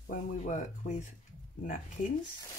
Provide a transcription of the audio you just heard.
when we work with napkins.